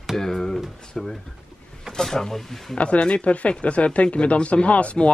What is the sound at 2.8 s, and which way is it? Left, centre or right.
Speech, left.